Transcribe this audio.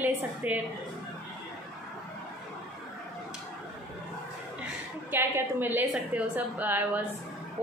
ले सकते हैं, क्या क्या तुम्हें ले सकते हो सब। I was.